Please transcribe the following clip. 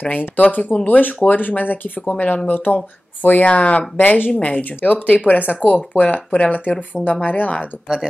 Trend. Tô aqui com duas cores, mas aqui ficou melhor no meu tom, foi a bege médio. Eu optei por essa cor por ela ter o fundo amarelado. Ela tem